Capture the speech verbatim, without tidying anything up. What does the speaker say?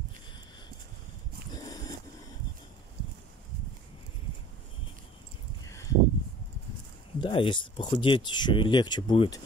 Да, если похудеть, еще и легче будет.